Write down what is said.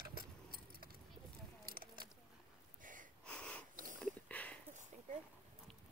She just doesn't want to do anything. Stinker.